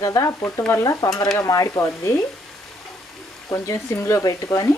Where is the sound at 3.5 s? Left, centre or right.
Left.